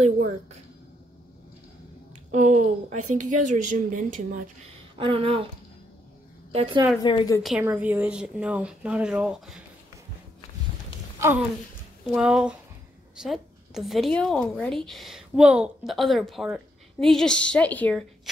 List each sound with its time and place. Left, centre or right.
2.3 s speech: right
3.1 s a woman's voice: right
3.4 s speech: right
4.9 s speech: centre
6.5 s speech: right
7.0 s a woman's voice: centre
7.4 s a woman's voice: centre
11.1 s a woman's voice: centre